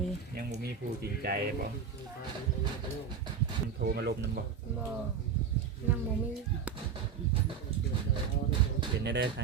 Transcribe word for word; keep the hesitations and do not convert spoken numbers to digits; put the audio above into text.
ยังบ่มีผู้จริงใจบ่ โทรมาลมนำบ่ บ่ ยังบ่มี เป็นได้ได้.